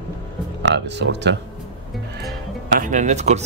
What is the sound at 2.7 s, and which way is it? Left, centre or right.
Speech, right.